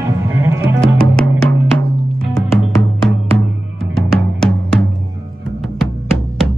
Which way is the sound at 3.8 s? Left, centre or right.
Centre.